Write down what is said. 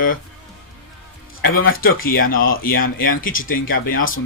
Ebben meg tök ilyen kicsit inkább én azt mondom,